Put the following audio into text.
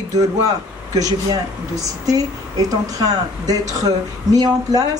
De loi que je viens de citer est en train d'être mis en place.